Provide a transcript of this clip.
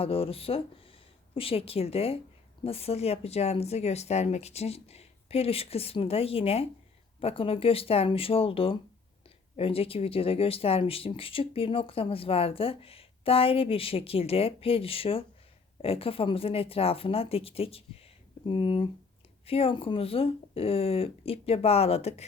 Doğrusu bu şekilde nasıl yapacağınızı göstermek için peluş kısmı da yine bakın o göstermiş olduğum önceki videoda göstermiştim. Küçük bir noktamız vardı. Daire bir şekilde peluşu kafamızın etrafına diktik. Fiyonkumuzu iple bağladık.